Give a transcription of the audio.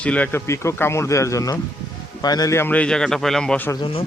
ছিল একটা পিকক কামড় দেওয়ার জন্য। ফাইনালি আমরা এই জায়গাটা পেলাম বসার জন্য।